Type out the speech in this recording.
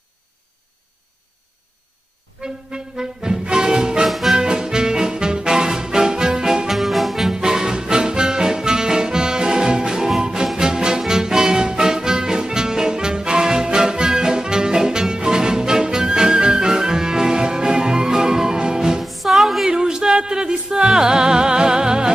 Salgueiros da tradição.